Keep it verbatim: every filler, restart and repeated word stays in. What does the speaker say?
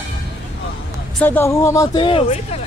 Sai da rua, Matheus!